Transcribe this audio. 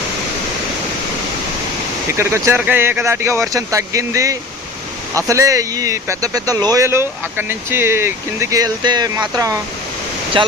ఇక్కడికి వచ్చాక ఏకదాటిగా వర్షం తగ్గింది. అసలే ఈ పెద్ద పెద్ద లోయలు, అక్కడి నుంచి కిందికి వెళ్తే మాత్రం చాలా.